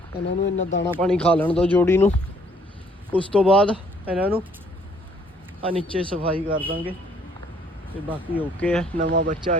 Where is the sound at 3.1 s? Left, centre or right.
Centre.